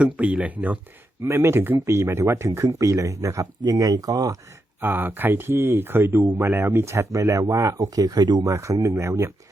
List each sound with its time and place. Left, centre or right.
0.0 s speech: centre
1.2 s speech: right
3.6 s speech: right
4.8 s speech: right
8.4 s speech: right